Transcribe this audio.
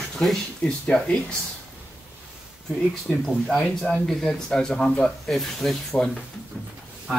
Ist ja x, für x den Punkt 1 angesetzt, also haben wir f' von